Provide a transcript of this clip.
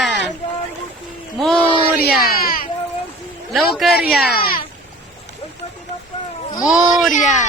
मोरया, लवकर या, मोरया.